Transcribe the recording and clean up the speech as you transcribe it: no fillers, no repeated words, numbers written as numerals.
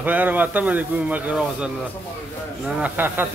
خو یاره ما تمه دې کوم مخکې راوصل. نه نه، ښه.